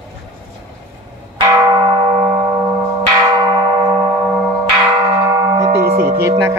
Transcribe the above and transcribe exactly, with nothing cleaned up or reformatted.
ให้ตีสี่ทิศนะค